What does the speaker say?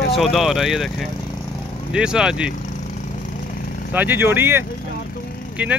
सौदा हो रहा है, ये देखें जी। साजी, साजी जोड़ी है, किन्ने?